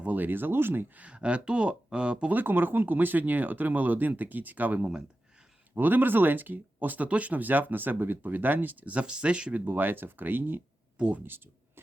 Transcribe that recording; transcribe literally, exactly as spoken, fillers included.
Валерій Залужний, е, то е, по великому рахунку ми сьогодні отримали один такий цікавий момент. Володимир Зеленський остаточно взяв на себе відповідальність за все, що відбувається в країні, повністю.